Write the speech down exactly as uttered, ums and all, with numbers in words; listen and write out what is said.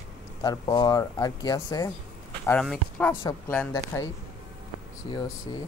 তারপর আর কি আছে? আর আমি clash of clan দেখাই, সিওসি।